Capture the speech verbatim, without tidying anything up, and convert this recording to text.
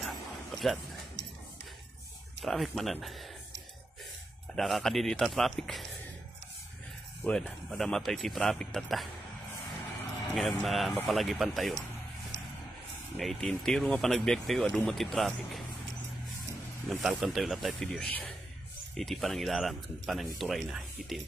Kabsat, traffic manen. Adda ka kadi dita traffic? Wen, madama tayo ti traffic tatta. Ngem uh, mapalagipan tayo nga iti entero nga panagbiag tayo, adu met ti traffic. Ngem talkan tayo latta iti Dios iti panangidalan ken panangituray na iti.